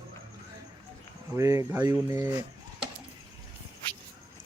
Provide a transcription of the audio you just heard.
હવે ગાયોને.